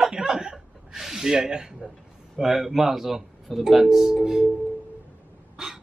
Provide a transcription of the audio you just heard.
Yeah. Right, miles on for the bants.